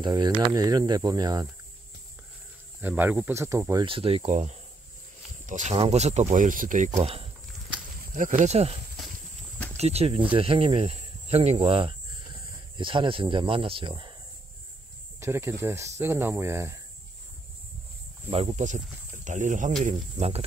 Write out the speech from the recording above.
왜냐하면 이런 데 보면 말굽버섯도 보일 수도 있고 또 상황버섯도 보일 수도 있고, 그래서 뒷집 이제 형님과 이 산에서 이제 만났어요. 저렇게 이제 썩은 나무에 말굽버섯 달릴 확률이 많거든요.